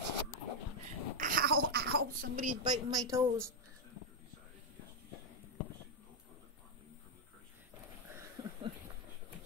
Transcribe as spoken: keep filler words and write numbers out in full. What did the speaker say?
Ow, ow, somebody's biting my toes.